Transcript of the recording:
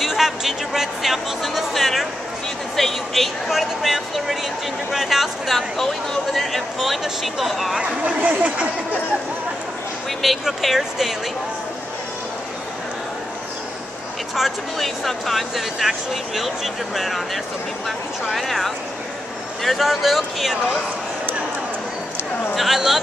Do have gingerbread samples in the center, so you can say you ate part of the Grand Floridian Gingerbread House without going over there and pulling a shingle off. We make repairs daily. It's hard to believe sometimes that it's actually real gingerbread on there, so people have to try it out. There's our little candles. Now I love